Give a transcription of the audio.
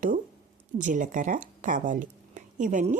జీలకర్ర కావాలి. ఇవన్నీ.